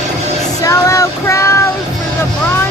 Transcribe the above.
Sellout crowd for the Bronze.